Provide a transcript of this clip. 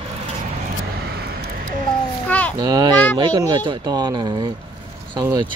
Đây, mấy con gà chọi to này. Xong rồi.